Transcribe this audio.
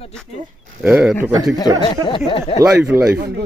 Tuko TikTok. Live, live.